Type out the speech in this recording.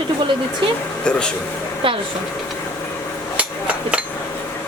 একটু বলে দিচ্ছি। 1300। 1300।